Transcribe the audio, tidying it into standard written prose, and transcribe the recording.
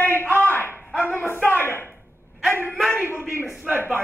I am the Messiah, and many will be misled by